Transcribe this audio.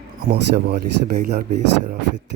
Amasya Valisi Beylerbeyi Serafettin.